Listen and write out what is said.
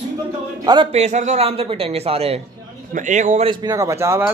अरे पेसर तो आराम से पिटेंगे सारे। मैं एक ओवर स्पिनर का बचा हुआ है।